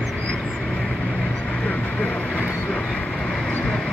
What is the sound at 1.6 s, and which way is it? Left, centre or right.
Vehicle, centre.